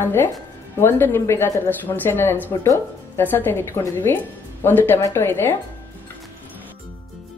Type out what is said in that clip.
ಅಂದರೆ ಒಂದು ನಿಂಬೆ ಗಾತ್ರದಷ್ಟು ಹುಣಸೆಹಣ್ಣು ನೆನೆಸ್ಬಿಟ್ಟು ರಸ ತೆಗೆದಿಟ್ಕೊಂಡಿದೀವಿ. ಒಂದು ಟೊಮೆಟೊ ಇದೆ.